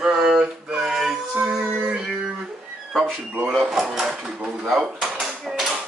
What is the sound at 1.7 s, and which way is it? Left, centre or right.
Music, centre.